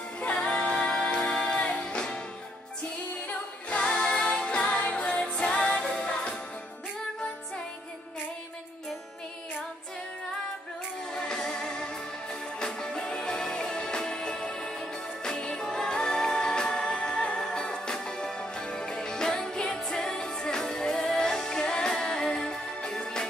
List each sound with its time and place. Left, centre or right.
0.2 s music: left
3.3 s music: left
4.6 s music: left
11.1 s music: centre